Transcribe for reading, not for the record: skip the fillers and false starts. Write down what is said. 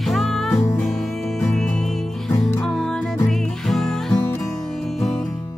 Happy, I wanna be happy.